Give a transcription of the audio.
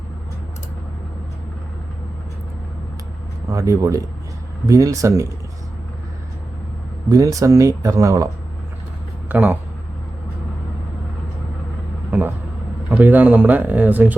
അടിപൊളി. ബിനിൽ സണ്ണി, ബിനിൽ സണ്ണി എറണാകുളം. കാണോ? കാണോ? അപ്പോൾ ഇതാണ് നമ്മുടെ സ്ലിംഗ്.